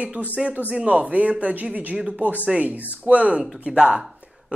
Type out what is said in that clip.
890 dividido por 6, quanto que dá?